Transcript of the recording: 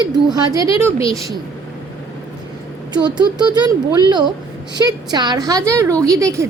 2000-এরও বেশি। চতুর্থজন বলল, সে 4000 রোগী দেখেছে।